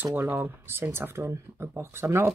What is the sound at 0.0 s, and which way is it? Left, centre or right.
Speech, right.